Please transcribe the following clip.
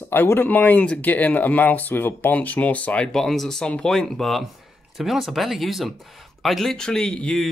I wouldn't mind getting a mouse with a bunch more side buttons at some point, but to be honest, I barely use them. I literally